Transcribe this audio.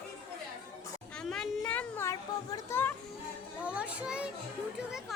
আমার নাম অর্পব্রত। অবশ্যই ইউটিউবে।